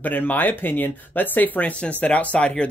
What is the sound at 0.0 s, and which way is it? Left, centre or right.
Speech, left.